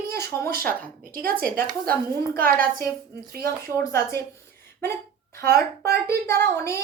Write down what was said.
নিয়ে সমস্যা থাকবে, ঠিক আছে? দেখো, the moon card আছে, three of swords আছে, মানে থার্ড পার্টির দ্বারা অনেক।